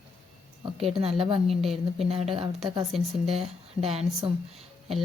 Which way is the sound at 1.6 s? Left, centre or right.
Centre.